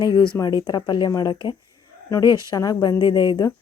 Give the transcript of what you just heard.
Use ಮಾಡಿ ಈ ಥರ ಪಲ್ಯ ಮಾಡೋಕ್ಕೆ. ನೋಡಿ ಎಷ್ಟು ಚೆನ್ನಾಗಿ ಬಂದಿದೆ ಇದು.